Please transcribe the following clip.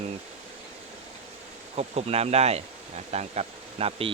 ควบคุมน้ำได้นะต่างกับนาปี